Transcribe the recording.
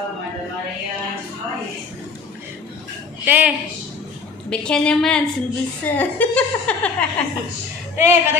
Madam Marian. Te, bigyan naman, sambusa. Te,